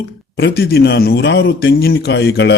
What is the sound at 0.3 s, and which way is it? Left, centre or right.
Speech, left.